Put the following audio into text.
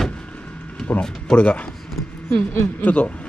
これが、ちょっと。